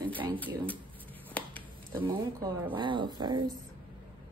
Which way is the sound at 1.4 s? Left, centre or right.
Centre.